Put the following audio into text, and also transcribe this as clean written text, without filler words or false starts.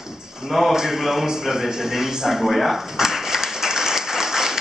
9,11 Denisa Goia.